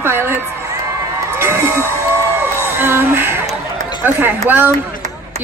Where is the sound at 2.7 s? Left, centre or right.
Right.